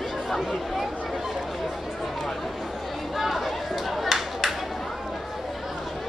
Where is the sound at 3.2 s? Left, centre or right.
Centre.